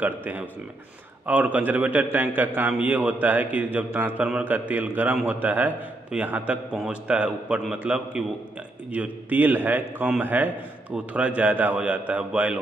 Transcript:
करते हैं उसमें। और कंजर्वेटर टैंक का काम ये होता है कि जब ट्रांसफार्मर का तेल गर्म होता है तो यहाँ तक पहुँचता है ऊपर, मतलब कि वो जो तेल है कम है तो वो थोड़ा ज़्यादा हो जाता है, बॉयल।